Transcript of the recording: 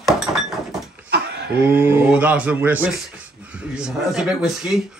Oh, that's a whisk. Whisk. That's a bit whiskey.